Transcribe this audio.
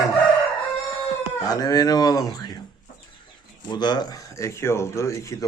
Hani benim oğlum bakayım. Bu da eki oldu. 2.